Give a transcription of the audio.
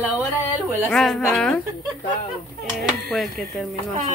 La hora él fue la Ajá. Él fue el que terminó asustado.